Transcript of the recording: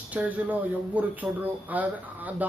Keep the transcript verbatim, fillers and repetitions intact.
స్టేజ్లో ఎవ్వరు చూడరు.